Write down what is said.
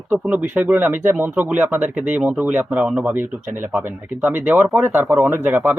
গুরুত্বপূর্ণ বিষয়গুলো নিয়ে আমি যে মন্ত্রগুলি আপনাদেরকে দিই, মন্ত্রগুলি আপনারা অন্যভাবে ইউটিউব চ্যানেলে পাবেন না, কিন্তু আমি দেওয়ার পরে তারপর অনেক জায়গায় পাবেন।